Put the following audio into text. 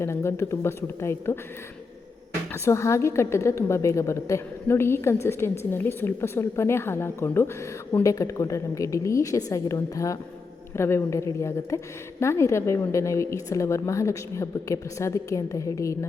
ನನಗಂತೂ ತುಂಬ ಸುಡ್ತಾಯಿತ್ತು. ಸೊ ಹಾಗೆ ಕಟ್ಟಿದ್ರೆ ತುಂಬ ಬೇಗ ಬರುತ್ತೆ. ನೋಡಿ, ಈ ಕನ್ಸಿಸ್ಟೆನ್ಸಿನಲ್ಲಿ ಸ್ವಲ್ಪ ಸ್ವಲ್ಪನೇ ಹಾಲು ಹಾಕ್ಕೊಂಡು ಉಂಡೆ ಕಟ್ಕೊಂಡ್ರೆ ನಮಗೆ ಡಿಲೀಷಿಯಸ್ ಆಗಿರುವಂತಹ ರವೆ ಉಂಡೆ ರೆಡಿಯಾಗುತ್ತೆ. ನಾನು ಈ ರವೆ ಉಂಡೆನ ಈ ಸಲ ವರಮಹಾಲಕ್ಷ್ಮಿ ಹಬ್ಬಕ್ಕೆ ಪ್ರಸಾದಕ್ಕೆ ಅಂತ ಹೇಳಿ.